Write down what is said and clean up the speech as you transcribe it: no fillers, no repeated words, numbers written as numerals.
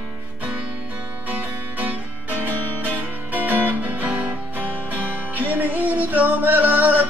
君に止められ。